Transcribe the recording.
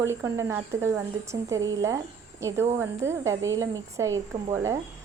கோழிக்கொண்டை நாற்றுகள் வந்துச்சுன்னு தெரியல. ஏதோ வந்து விதையில மிக்ஸ் ஆகிருக்கும் போல்.